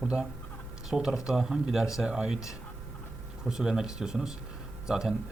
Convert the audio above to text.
Burada sol tarafta hangi derse ait kursu vermek istiyorsunuz? Zaten.